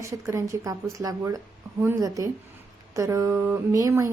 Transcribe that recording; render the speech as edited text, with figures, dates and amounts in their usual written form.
शेतकऱ्यांची कापूस लागवड होऊन जाते. तर मे महिन्यात.